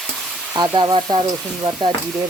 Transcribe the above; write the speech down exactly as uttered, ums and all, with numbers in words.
আদা বাটা, রসুন বাটা, জিরে।